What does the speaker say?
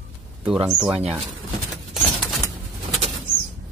Itu orang tuanya.